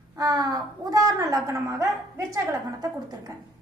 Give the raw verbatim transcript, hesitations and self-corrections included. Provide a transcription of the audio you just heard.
உதாரண லக்னமாக விருச்சக லக்னத்தை கொடுத்துருக்கேன்.